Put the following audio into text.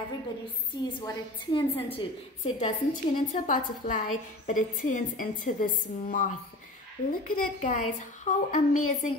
Everybody sees what it turns into. So it doesn't turn into a butterfly, but it turns into this moth. Look at it, guys. How amazing.